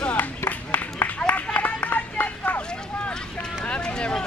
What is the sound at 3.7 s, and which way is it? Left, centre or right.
Speech, left.